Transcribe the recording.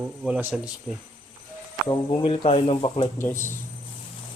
Wala sa display. So bumili tayo ng backlight, guys.